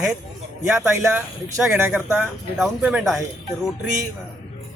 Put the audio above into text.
आहेत. या ताईला रिक्षा घेण्याकरता जे डाऊन पेमेंट आहे ते रोटरी.